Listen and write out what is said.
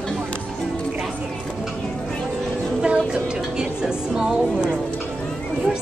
Gracias. Welcome to It's a Small World. For your